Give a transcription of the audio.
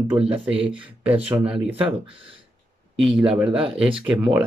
tu enlace personalizado. Y la verdad es que mola.